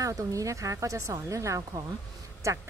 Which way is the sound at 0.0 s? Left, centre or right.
Right.